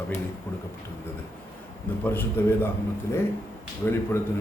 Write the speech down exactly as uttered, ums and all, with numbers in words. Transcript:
சபையில் கொடுக்கப்பட்டிருந்தது. இந்த பரிசுத்த வேதாகமத்திலே வெளிப்படுத்தின.